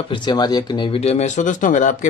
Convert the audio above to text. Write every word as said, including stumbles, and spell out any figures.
फिर से हमारी एक नई वीडियो में। सो दोस्तों, अगर आपके